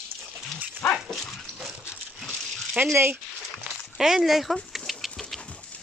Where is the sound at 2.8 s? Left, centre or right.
Right.